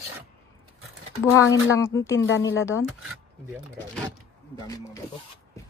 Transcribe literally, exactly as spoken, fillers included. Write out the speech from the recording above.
Buhangin lang tinda nila doon. Hindi ah, marami. Ang dami mga bato.